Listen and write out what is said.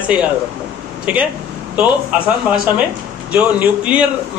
ऐसे याद रखना, ठीक है। तो आसान भाषा में जो न्यूक्लियर।